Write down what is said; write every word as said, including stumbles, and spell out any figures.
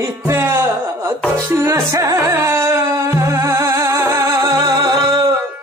Tiklasa.